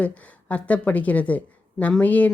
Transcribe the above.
அர்த்தப்படுகிறது. நம்மையே.